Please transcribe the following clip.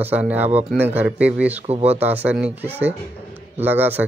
आसान है, आप अपने घर पे भी इसको बहुत आसानी से लगा सकते।